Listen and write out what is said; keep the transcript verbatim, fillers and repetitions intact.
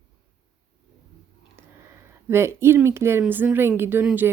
Ve irmiklerimizin rengi dönünceye